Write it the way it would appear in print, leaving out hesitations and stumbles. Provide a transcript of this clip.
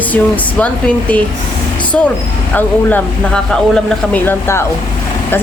Yung 120, solved ang ulam. Nakakaulam na kami ilang tao. Kasi